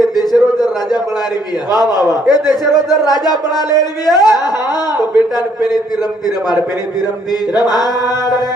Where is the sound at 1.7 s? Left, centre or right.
Left.